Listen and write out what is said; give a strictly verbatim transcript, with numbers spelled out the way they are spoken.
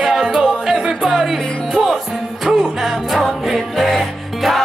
Go everybody, one, two, 텅 빈 내.